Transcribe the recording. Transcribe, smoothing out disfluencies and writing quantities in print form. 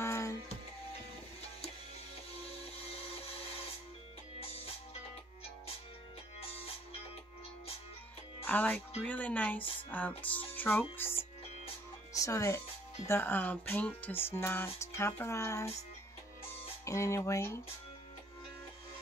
I like really nice strokes so that the paint is not compromised in any way.